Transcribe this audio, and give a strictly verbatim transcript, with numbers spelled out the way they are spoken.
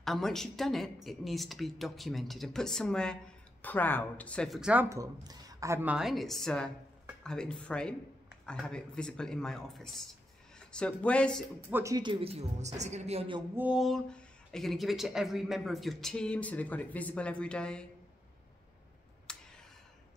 And once you've done it, it needs to be documented and put somewhere proud. So for example, I have mine, it's uh, I have it in frame, I have it visible in my office. So where's, what do you do with yours? Is it gonna be on your wall? Are you gonna give it to every member of your team so they've got it visible every day?